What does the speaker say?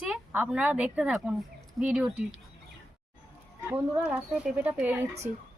আপনারা দেখতে থাকুন ভিডিওটি। বন্ধুরা, গাছ থেকে পেঁপেটা পেরে নিচ্ছি।